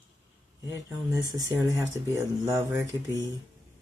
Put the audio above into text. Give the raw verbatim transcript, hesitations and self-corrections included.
It don't necessarily have to be a lover. It could be.